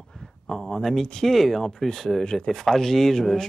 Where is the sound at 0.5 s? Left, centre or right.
Left.